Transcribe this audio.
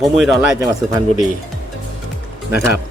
มุยดอนไร่จังหวัดสุพรรณบุรี นะครับ